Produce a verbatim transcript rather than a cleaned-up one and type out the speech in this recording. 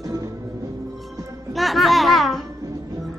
Not, Not there.